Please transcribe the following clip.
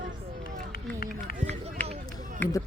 Він.